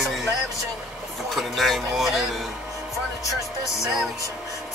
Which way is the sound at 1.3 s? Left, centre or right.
Centre.